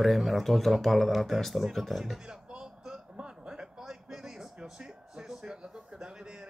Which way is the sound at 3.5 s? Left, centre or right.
Centre.